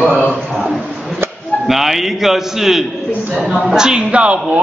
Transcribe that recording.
哪一个是进到火？